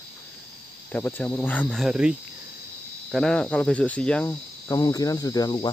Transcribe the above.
Dapat jamur malam hari. Karena kalau besok siang kemungkinan sudah luas.